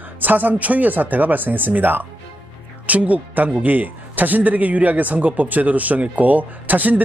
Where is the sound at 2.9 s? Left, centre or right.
Right.